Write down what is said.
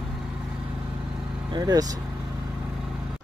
There it is.